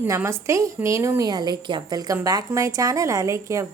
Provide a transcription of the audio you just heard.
నమస్తే, నేను మీ Alekhya. Welcome back my channel Alekhya.